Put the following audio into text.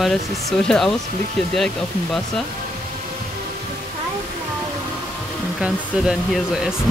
Das ist so der Ausblick hier direkt auf dem Wasser. Dann kannst du dann hier so essen.